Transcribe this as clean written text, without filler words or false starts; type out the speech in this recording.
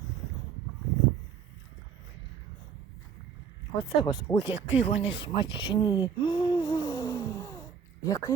Оце ось. Ой, які вони смачні. Який